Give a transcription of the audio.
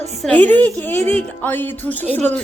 Erik, erik. Ay turşu Erik. sıralı.